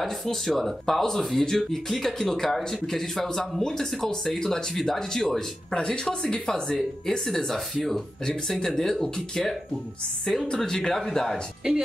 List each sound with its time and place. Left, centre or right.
0.0 s speech: centre
5.7 s speech: left
10.6 s speech: centre
11.6 s speech: centre